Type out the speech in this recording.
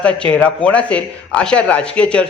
चेहरा कोण असेल अशा राजकीय चर्चा.